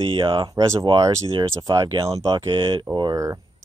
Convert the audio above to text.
The reservoirs, either it's a 5-gallon bucket or